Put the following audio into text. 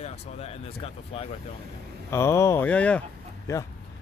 Yeah, I saw that, and it's got the flag right there on the corner. Oh, yeah.